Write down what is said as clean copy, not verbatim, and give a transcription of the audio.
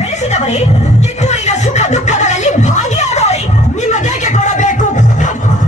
ಬೆಳೆಸಿದವರೇ, ಕಿತ್ತೂರಿನ ಸುಖ ದುಃಖಗಳಲ್ಲಿ ಭಾಗಿಯಾದವರೇ, ನಿಮಗೇಕೆ ಕೊಡಬೇಕು?